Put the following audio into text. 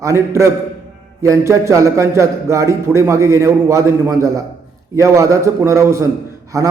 आणि ट्रक यांच्या चालकांच्यात गाडी पुढे मागे घेण्यावरून वाद निर्माण झाला. या वादाचं पुनर्वसन.